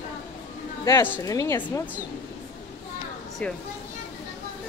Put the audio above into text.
Даша, на меня смотришь? Все.